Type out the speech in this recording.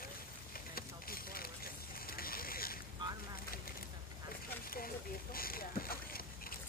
And I tell people I work at Automatically think I'm Can stay in the vehicle? Yeah. Okay.